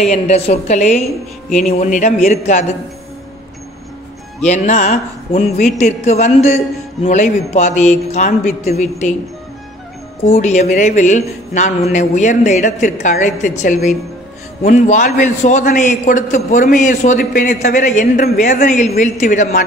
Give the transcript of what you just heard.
என்ற சொற்களே இனி உன்னிடம் இருக்காது. ஏன்னா உன் வீட்டிற்கு வந்து நுழைவு பாதையை காண்பித்து விட்டேன். கூடிய விரைவில் நான் உன்னை உயர்ந்த இடத்திற்கு அழைத்துச் செல்வேன். உன் வாழ்வில் சோதனையை கொடுத்து பொறுமையை சோதிப்பேனே தவிர என்றும் வேதனையில் வீழ்த்திவிட மாட்டேன்.